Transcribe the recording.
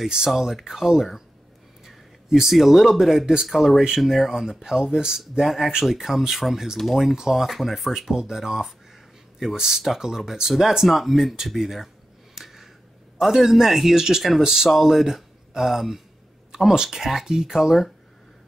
A solid color. You see a little bit of discoloration there on the pelvis. That actually comes from his loincloth. When I first pulled that off, it was stuck a little bit. So that's not meant to be there. Other than that, he is just kind of a solid, almost khaki color.